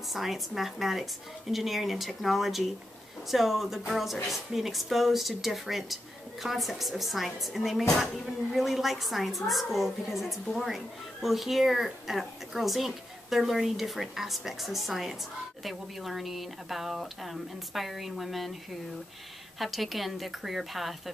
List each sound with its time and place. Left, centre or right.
0.1 s speech: centre
19.6 s speech: centre